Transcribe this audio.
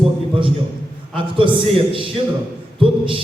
И пожнет. А кто сеет щедро, тот.